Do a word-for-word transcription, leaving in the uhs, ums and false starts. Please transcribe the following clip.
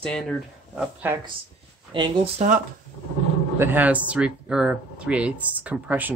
Standard uh, PEX angle stop that has three or three eighths compression.